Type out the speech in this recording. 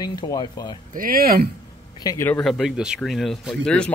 To Wi-Fi. Damn! I can't get over how big this screen is. Like, there's my